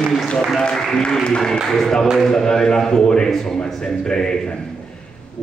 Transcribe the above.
Tornare qui questa volta da relatore, insomma, è sempre, cioè,